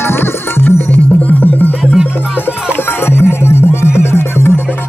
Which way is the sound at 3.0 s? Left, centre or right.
Left.